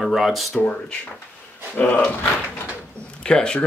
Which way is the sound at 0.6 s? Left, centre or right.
Centre.